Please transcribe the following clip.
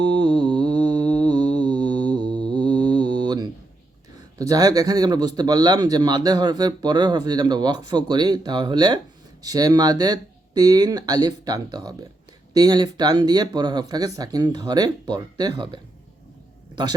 তো যাই হোক, এখান থেকে আমরা বুঝতে পারলাম যে মাদের হরফের পরের হরফে যদি আমরা ওয়াকফ করি তাহলে সে মাদে 3 আলিফ টানতে হবে। 3 আলিফ টান দিয়ে পরের হরফটাকে সাকিন ধরে পড়তে হবে। তো আশা